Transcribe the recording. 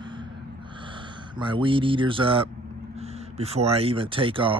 My weed eaters up before I even take off.